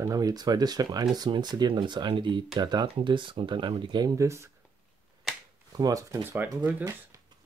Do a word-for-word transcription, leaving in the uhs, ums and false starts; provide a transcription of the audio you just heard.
Dann haben wir hier zwei Diskstecken, eines zum Installieren, dann ist eine die, der Datendisk und dann einmal die Game Disk. Gucken wir, was auf dem zweiten Bild ist.